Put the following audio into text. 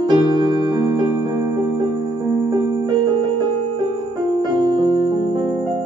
(no speech)